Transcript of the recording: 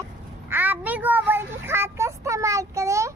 आप भी गोबर की खाद का इस्तेमाल करें।